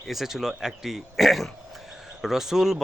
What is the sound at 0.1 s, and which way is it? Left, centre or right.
Speech, centre.